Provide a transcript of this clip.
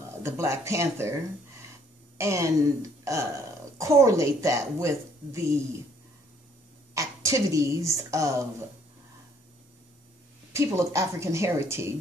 the Black Panther, and correlate that with the activities of people of African heritage.